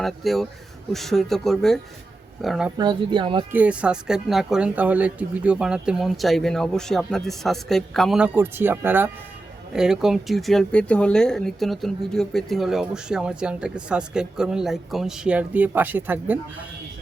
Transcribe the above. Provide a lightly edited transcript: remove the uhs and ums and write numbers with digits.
বানাতেও উৎসাহিত করবে। কারণ আপনারা যদি আমাকে সাবস্ক্রাইব না করেন তাহলে একটি ভিডিও বানাতে মন চাইবে না। অবশ্যই আপনাদের সাবস্ক্রাইব কামনা করছি। আপনারা এরকম টিউটোরিয়াল পেতে হলে, নিত্য নতুন ভিডিও পেতে হলে অবশ্যই আমার চ্যানেলটাকে সাবস্ক্রাইব করবেন, like, comment, share দিয়ে পাশে থাকবেন।